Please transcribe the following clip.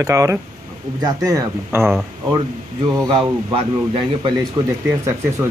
का और उपजाते हैं अभी। हाँ। और जो होगा वो बाद में उपजाएंगे, पहले इसको देखते हैं सक्सेस हो।